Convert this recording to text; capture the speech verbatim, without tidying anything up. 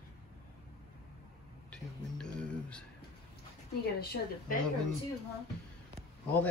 Two windows. You gotta show the bedroom Oven. too, huh? All that.